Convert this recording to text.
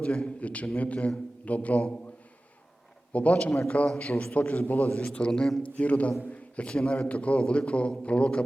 І чинити добро. Побачимо, яка жорстокість була зі сторони Ірода, який навіть такого великого пророка.